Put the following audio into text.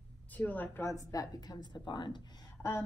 Two electrons, that becomes the bond.